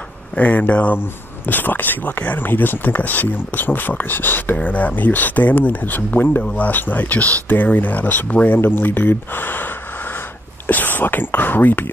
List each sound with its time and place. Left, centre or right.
0.4 s speech: left
4.6 s speech: left
6.4 s speech: left
10.7 s speech: left